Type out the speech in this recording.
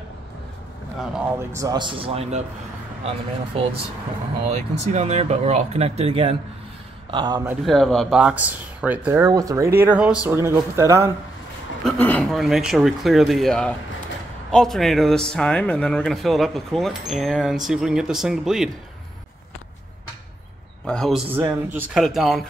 All the exhaust is lined up on the manifolds. I don't know how well you can see down there, but we're all connected again. I do have a box right there with the radiator hose, so we're going to go put that on. We're going to make sure we clear the alternator this time, and then we're going to fill it up with coolant and see if we can get this thing to bleed. My hose is in, just cut it down.